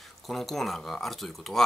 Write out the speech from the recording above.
このコーナーがあるということは、